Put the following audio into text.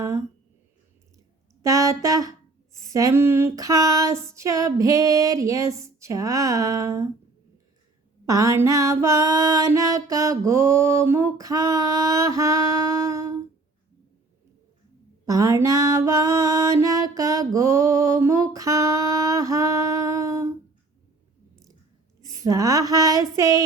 తతః శంఖాశ్చ భేర్యశ్చ పణవానకగోముఖాః. పణవానకగోముఖాః. సహసై.